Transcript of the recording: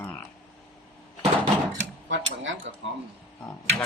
วัดบ่งามกับหอม แล้ว